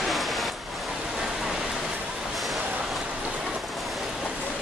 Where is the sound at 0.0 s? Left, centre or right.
Centre.